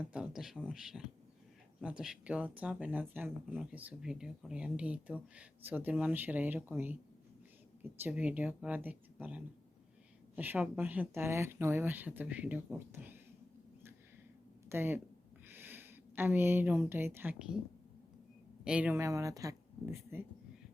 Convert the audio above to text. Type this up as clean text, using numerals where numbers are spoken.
তাহলে তো সমস্যা না, তো কেউ চাবে না যে আমি কোনো কিছু ভিডিও করি। এমনি তো সৌদির মানুষেরা এরকমই, কিচ্ছু ভিডিও করা দেখতে পারে না। তো সব বাসা তার এক না, ওই বাসাতে ভিডিও করতাম। তাই আমি এই রুমটাই থাকি, এই রুমে আমরা থাকতেছে।